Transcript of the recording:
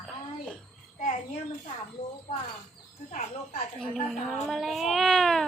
ใช่แต่อันเนี้ยมัน3 โลกว่า คือ3 โลกว่าจาก ดูน้องมาแล้ว